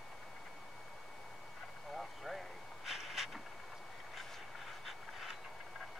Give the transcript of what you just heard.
Oh, great.